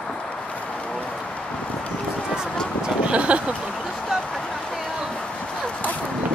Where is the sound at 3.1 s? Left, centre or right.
Right.